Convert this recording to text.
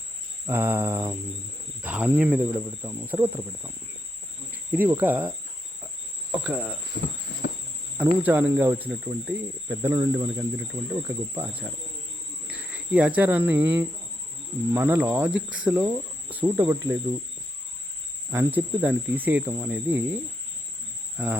ధాన్యం మీద కూడా పెడతాము, సర్వత్రా పెడతాము. ఇది ఒక ఒక అనూచానంగా వచ్చినటువంటి పెద్దల నుండి మనకు అందినటువంటి ఒక గొప్ప ఆచారం. ఈ ఆచారాన్ని మన లాజిక్స్లో సూట్ అవ్వట్లేదు అని చెప్పి దాన్ని తీసేయటం అనేది.